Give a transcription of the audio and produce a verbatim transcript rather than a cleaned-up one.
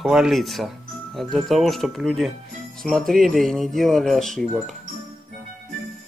Хвалиться, а для того, чтобы люди смотрели и не делали ошибок.